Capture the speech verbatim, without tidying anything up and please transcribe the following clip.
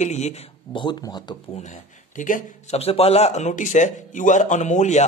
लिए बहुत महत्वपूर्ण है। ठीक है, सबसे पहला नोटिस है you are अनमोल या।